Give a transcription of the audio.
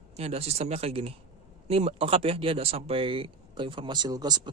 Ini ada sistemnya kayak gini. Ini lengkap ya, dia ada sampai ke informasi legal seperti.